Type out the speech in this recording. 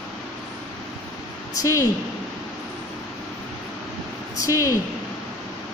છી, છી.